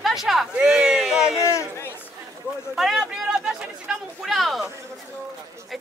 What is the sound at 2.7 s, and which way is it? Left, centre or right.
Speech, centre.